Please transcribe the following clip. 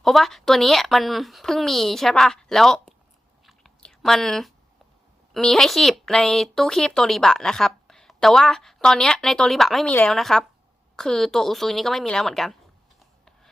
เพราะว่าตัวนี้มันเพิ่งมีใช่ปะแล้ว มัน มีให้คีบในตู้คีบโตริบะนะครับ แต่ว่าตอนนี้ในโตริบะไม่มีแล้วนะครับ คือตัวอุซุยนี่ก็ไม่มีแล้วเหมือนกัน